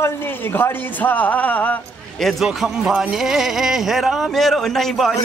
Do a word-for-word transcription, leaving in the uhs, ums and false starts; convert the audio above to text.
घडी छ, ए जोखम भने हेर मेरो नै बढी।